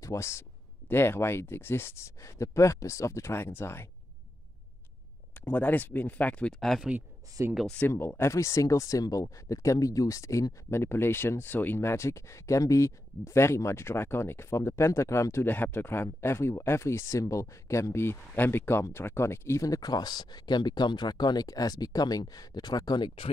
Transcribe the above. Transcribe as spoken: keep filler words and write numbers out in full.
Was there, why it exists, the purpose of the dragon's eye. But that is in fact with every single symbol. Every single symbol that can be used in manipulation, so in magic, can be very much draconic. From the pentagram to the heptagram, every every symbol can be and become draconic. Even the cross can become draconic as becoming the draconic.